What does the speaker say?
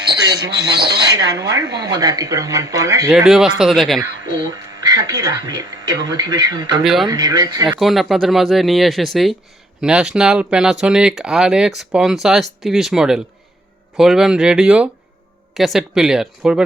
সৈয়দ মোহাম্মদ তোহাইর আনোয়ার, মোহাম্মদ আতিকুর রহমান পলাশ, radio বাজতেছে দেখেন। ও শাকিল আহমেদ এবং অধিবেশন এভরিওয়ান, তত্ত্বাবধানে রয়েছেন। এখন আপনাদের মাঝে নিয়ে এসেছি national Panasonic RX 5030 model 4 band radio cassette player, 4 band।